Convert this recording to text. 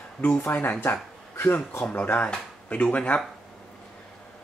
ดูไฟล์หนังจากเครื่องคอมเราได้ ไปดูกันครับ